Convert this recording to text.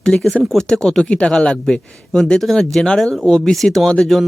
Application করতে কত কী টাকা লাগবে। এবং দেখতে পাচ্ছেন জেনারেল OBC তোমাদের জন্য।